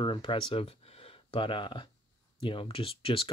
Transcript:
Impressive, but you know, just